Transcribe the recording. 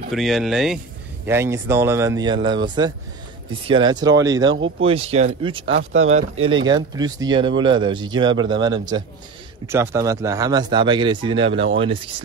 Turganlar, yangisidan olaman deganlar bo'lsa, diskalar chiroyligidan qo'yib qo'yishgan. 3 avtomat Elegant Plus degani bo'ladi. O'sha 21 da menimcha. 3 avtomatlar hammasida обогрев сиденья bilan oyna.